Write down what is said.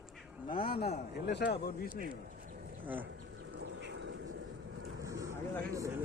না না, হেলে সাপ, ওর বিষ নেই। হ্যাঁ। আগে দেখা যাবে হেলে।